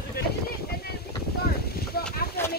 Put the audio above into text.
Edit it and then we can start. Bro, after I make.